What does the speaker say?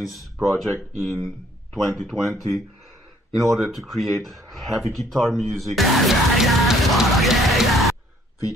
Project in 2020 in order to create heavy guitar music.